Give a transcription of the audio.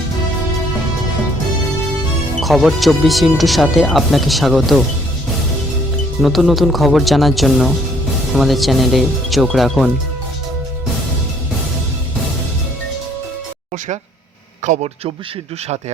খবর 24 ইন্টুর সাথে আপনাকে স্বাগত। নতুন নতুন খবর জানার জন্য আমাদের চ্যানেলে চোখ রাখুন। নমস্কার, খবর 24 ইন্টুর সাথে।